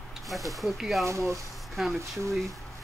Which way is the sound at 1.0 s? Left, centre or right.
Right.